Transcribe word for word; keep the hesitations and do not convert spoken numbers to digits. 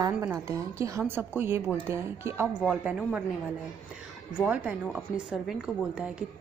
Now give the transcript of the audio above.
Plan बनाते हैं कि हम सबको ये बोलते हैं कि अब वॉलपेनो मरने वाला है। वॉलपेनो अपने सर्वेंट को बोलता है कि।